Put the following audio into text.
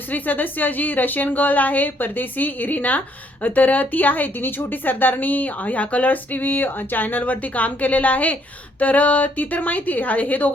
दुसरी सदस्य जी Russian girl आहे, परदेसी इरिना, तर ती आहे. तिने छोटी सरदारनी ह्या कलर्स TV चॅनलवरती काम केलेलं आहे. तर ती तर माहिती आहे. हे दोघं.